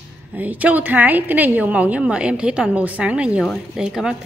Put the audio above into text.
Đấy, châu Thái, cái này nhiều màu nhưng mà em thấy toàn màu sáng là nhiều. Đây các bác.